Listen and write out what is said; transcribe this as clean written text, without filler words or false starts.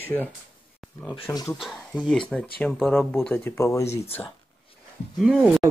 Еще. В общем, тут есть над чем поработать и повозиться. Ну,